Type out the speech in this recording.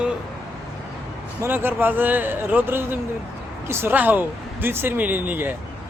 মনে করবা যে রোদ্র যদি কিছু রাখো 2-4 মিনিট নিগে।